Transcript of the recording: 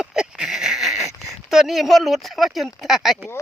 ตัวนี้พอหลุดว่าจนตาย โอ้